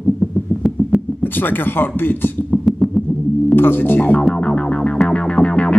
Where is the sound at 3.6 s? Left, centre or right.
Left.